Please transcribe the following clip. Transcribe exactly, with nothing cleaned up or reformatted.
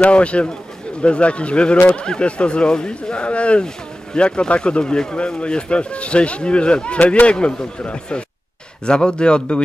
Udało się bez jakiejś wywrotki też to zrobić, no ale jako tako dobiegłem. No jestem szczęśliwy, że przebiegłem tą trasę. Zawody odbyły